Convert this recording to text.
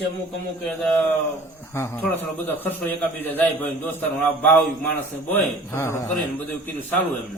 અમુક અમુક હા હા થોડો થોડો બધો ખર્ચો એકાબીજા જાય ભાઈ દોસ્તારો, આ ભાવ માણસ બોય થોડો કરીને બધું કર્યું ચાલુ એમને.